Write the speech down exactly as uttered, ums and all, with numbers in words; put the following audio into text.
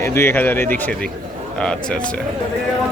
দুই এক হাজার এদিক সেদিক। আচ্ছা আচ্ছা।